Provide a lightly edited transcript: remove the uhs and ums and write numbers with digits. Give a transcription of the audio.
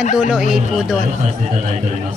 Dulo A po doon. させていただいております。